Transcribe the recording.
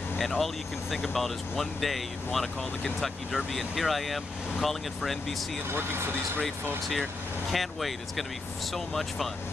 And all you can think about is one day you'd want to call the Kentucky Derby, and here I am calling it for NBC and working for these great folks here. Can't wait. It's going to be so much fun.